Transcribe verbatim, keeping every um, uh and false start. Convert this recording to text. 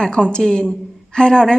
ของจีน ให้เราได้